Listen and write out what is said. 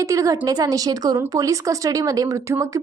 येथील घटनेचा निषेध करून पोलीस कस्टडीमध्ये मृत्युमुखी.